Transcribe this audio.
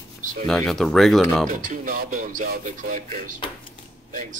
So now I got the regular Gnawbone. The two Gnawbones out, the collectors. Thanks.